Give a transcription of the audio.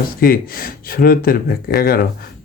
কি স্রোতের বেগ 11।